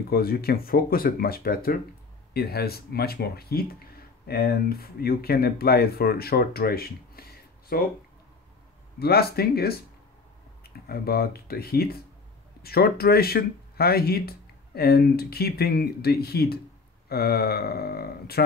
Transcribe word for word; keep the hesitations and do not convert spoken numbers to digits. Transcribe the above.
Because you can focus it much better. It has much more heat and you can apply it for short duration. So the last thing is about the heat: short duration, high heat, and keeping the heat uh,